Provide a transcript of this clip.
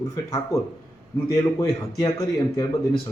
ઉર્ફે ઠાકોરનું તે લોકોએ હત્યા કરી અને ત્યારબાદ એને.